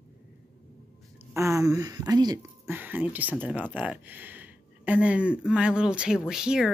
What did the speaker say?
I need to do something about that. And then my little table here.